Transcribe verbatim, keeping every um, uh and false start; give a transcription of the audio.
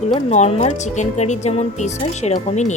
Normal chicken কারির যেমন piece হয় সেরকমই নিয়ে।